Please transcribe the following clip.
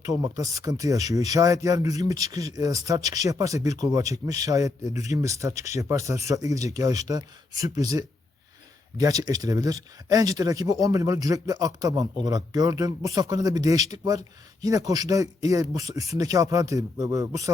Olmakta sıkıntı yaşıyor. Şayet yani düzgün bir start çıkışı yaparsa, bir kulvar çekmiş. Şayet düzgün bir start çıkışı yaparsa süratli gidecek yarışta sürprizi gerçekleştirebilir. En ciddi rakibi 11 numaralı Cürekli Aktaban olarak gördüm. Bu safkanda da bir değişiklik var. Yine koşuda bu üstündeki apranti bu.